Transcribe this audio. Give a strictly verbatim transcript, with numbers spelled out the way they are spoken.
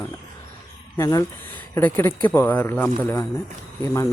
ഞങ്ങൾ ഇടയ്ക്കിടയ്ക്ക് പോകാറുള്ള അമ്പലമാണ് ഈ മണ്ണ.